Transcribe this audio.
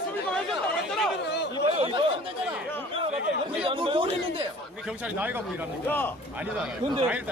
이봐요, 이거. 우리가 뭘 했는데요? 우리 경찰이 나이가 뭐 이랍니까? 아니잖아요. 근데.